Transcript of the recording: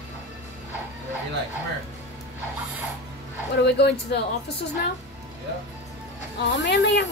Eli, come here. What, are we going to the offices now? Yeah. Oh man, they have